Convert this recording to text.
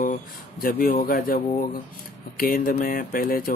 जब भी होगा जब वो केंद्र में पहले।